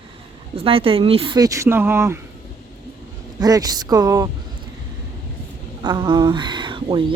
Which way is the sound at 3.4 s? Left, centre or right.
Centre.